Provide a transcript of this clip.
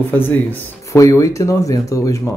Vou fazer isso. Foi R$ 8,90 o esmalte.